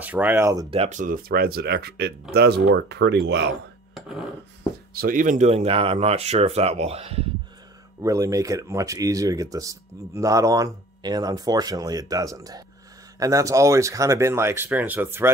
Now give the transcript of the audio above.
Right out of the depths of the threads, it does work pretty well. So even doing that, I'm not sure if that will really make it much easier to get this knot on, and unfortunately it doesn't. And that's always kind of been my experience with thread.